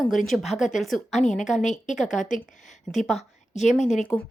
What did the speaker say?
గురించి బాగా తెలుసు అని అనగానే ఇక కార్తీక్, దీప ఏమైంది నీకు?